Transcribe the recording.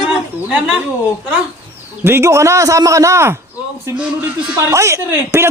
Alam na. Tara. Ligo ka na, sama ka na. Oh, si Muno dito si Pare Ay, Peter eh.